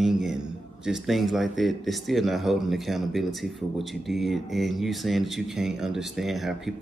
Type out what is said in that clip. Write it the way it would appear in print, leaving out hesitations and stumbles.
And just things like that, they're still not holding accountability for what you did. And you saying that you can't understand how people